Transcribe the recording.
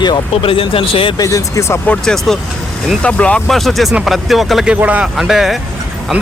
Appu presence and share ప్రెజెన్స్కి support చేస్తూ ఇంత block buster చేసిన ప్రతి ఒక్కరికి కూడా అంటే.